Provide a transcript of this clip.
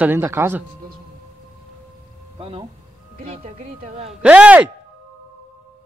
Tá dentro da casa? Tá não. Grita, grita, Léo. Ei!